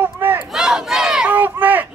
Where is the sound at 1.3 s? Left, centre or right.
Right.